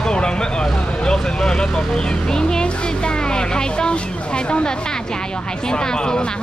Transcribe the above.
今天是在台东的大甲有海鲜大叔，然后。